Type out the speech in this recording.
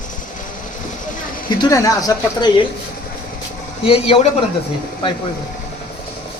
इथून आहे ना असा पत्रा येईल, हे एवढ्यापर्यंतच आहे पाईप.